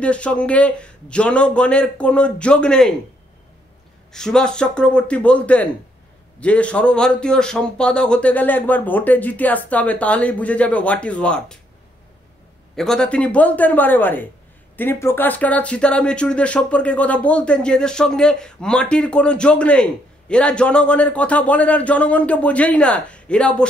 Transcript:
সঙ্গে জনগণের কোনো যোগ নেই। সুভাষ চক্রবর্তী বলতেন যে সর্বভারতীয় সম্পাদক হতে গেলে একবার ভোটে জিতে আসতে হবে, তাহলেই বুঝে যাবে what is what. একথা তিনি বলতেন বারে বারে। তিনি প্রকাশ কারাত, সীতারাম ইয়েচুরিদের সম্পর্কে কথা বলতেন যে এদের সঙ্গে মাটির কোনো যোগ নেই, এরা জনগণের কথা বলে না, আর জনগণকে বোঝেই না, এরা বসে।